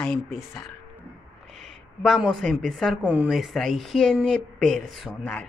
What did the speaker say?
A empezar. Vamos a empezar con nuestra higiene personal.